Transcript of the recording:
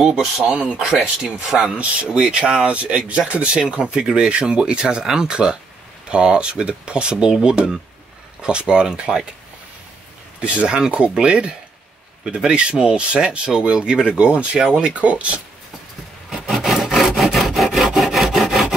Aubusson and Crest in France, which has exactly the same configuration, but it has antler parts with a possible wooden crossbar and clack. This is a hand-cut blade with a very small set, so we'll give it a go and see how well it cuts.